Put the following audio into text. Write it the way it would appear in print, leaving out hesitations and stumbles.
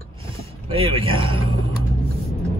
Here we go.